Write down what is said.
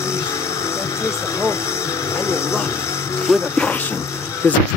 That taste of home, and you love it with a passion, because it's